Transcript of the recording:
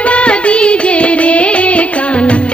दीजे रे कान्हा।